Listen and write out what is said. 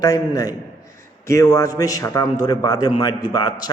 Time নাই। কেউ আসবে সাটাম ধরে বাদে মার দিবা। আচ্ছা।